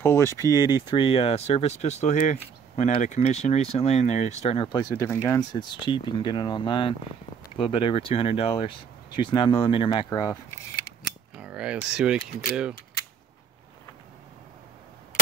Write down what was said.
Polish P83 service pistol here. Went out of commission recently and they're starting to replace it with different guns. It's cheap, you can get it online. A little bit over $200. Shoots 9mm Makarov. Alright, let's see what it can do.